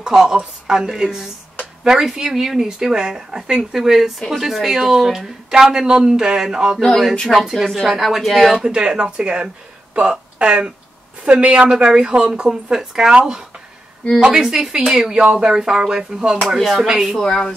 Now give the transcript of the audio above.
Course, and it's very few unis do it. I think there was Huddersfield down in London, or there was Nottingham Trent. I went to the open day at Nottingham, but for me, I'm a very home comforts gal. Obviously for you, you're very far away from home, whereas for me, 4 hours.